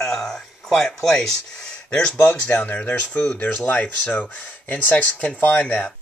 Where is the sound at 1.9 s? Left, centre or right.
Centre.